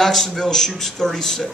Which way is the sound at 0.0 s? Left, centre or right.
Centre.